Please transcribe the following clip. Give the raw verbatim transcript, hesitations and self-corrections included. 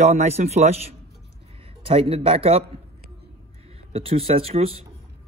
All nice and flush. Tighten it back up, the two set screws.